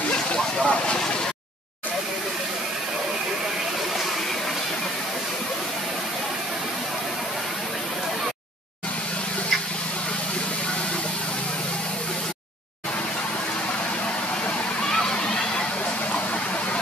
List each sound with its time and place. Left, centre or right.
0.7 s vehicle: left
14.8 s water: left